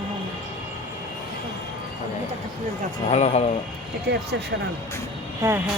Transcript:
এটা একটা ফুলের গাছ। ভালো ভালো। এটা এক্সেপশনাল। হ্যাঁ হ্যাঁ।